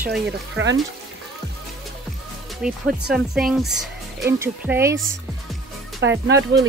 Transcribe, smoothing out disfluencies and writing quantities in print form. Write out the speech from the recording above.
Show you the front. We put some things into place, but not really.